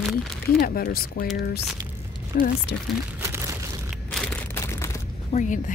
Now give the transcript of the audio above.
Peanut butter squares. Oh, that's different. Where you get the